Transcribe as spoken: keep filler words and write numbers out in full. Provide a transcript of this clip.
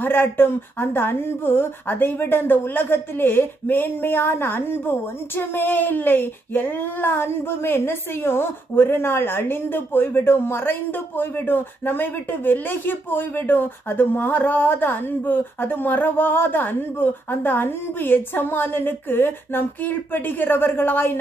பாராட்டும் அந்த அன்பு, அதைவிட அந்த உலகத்திலே மேன்மையான அன்பு ஒன்றுமே இல்லை. எல்லா அன்புமே என்ன செய்யும்? ஒரு நாள் அழிந்து போய்விடும், மறைந்து போய்விடும், நம்மை விட்டு விலகி போய்விடும். அது மாறாத அன்பு, அது மறவாத அன்பு. அந்த அன்பு எஜமானனுக்கு நாம் கீழ்ப்படுகிறவர்களாய்.